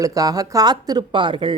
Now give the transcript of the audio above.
காத்திருப்பார்கள்.